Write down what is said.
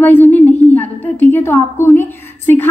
उन्हें नहीं याद होता है, ठीक है। तो आपको उन्हें सिखा।